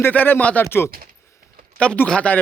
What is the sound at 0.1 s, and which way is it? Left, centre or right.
Speech, left.